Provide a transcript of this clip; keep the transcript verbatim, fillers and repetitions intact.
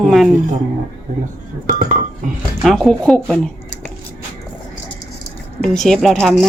มัน เอาคุกคุกไปนี่ ดูเชฟเราทำนะ.